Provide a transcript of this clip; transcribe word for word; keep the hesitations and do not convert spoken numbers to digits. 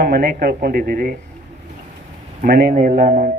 ಮನೆ ಕಳ್ಕೊಂಡಿದ್ದೀರಿ, ಮನೇನೇ ಇಲ್ಲ ಅನ್ನುವಂಥ.